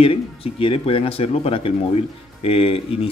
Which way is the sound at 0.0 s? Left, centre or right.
Left.